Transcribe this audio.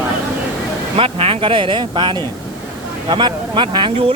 มัดหางก็ได้เด้ปลานี่ ก็มัดหางอยู่